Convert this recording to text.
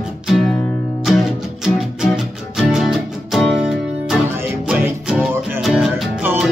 I wait for her.